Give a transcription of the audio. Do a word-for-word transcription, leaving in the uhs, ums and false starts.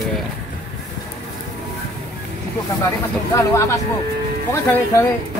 Ibu gambare Mas munggah lho, awas, Bu. Pokoke gawe-gawe.